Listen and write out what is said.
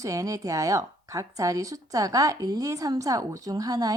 n에 대하여 각 자리 숫자가 1, 2, 3, 4, 5 중 하나인.